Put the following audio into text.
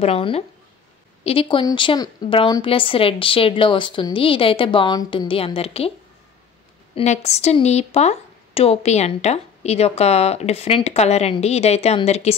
Brown. ఇది కొంచెం brown plus red షేడ్లో వస్తుంది. ఇదైతే బాగుంటుంది అందరికీ. నెక్స్ట్ నీపా టోపీ అంట. ఇది ఒక డిఫరెంట్ కలర్ అండి. ఇదైతే అందరికీ.